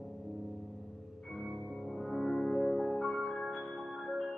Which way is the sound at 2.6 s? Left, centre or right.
Centre.